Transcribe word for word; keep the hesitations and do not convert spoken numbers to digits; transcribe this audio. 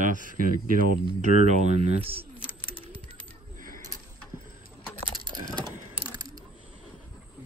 Gonna get all dirt all in this.